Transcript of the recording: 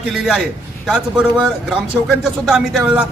केलेली आहे. त्याचबरोबर ग्रामसेवकांच्या सुद्धा आम्ही त्यावेळेला.